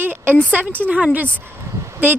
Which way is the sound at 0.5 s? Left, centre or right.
Right.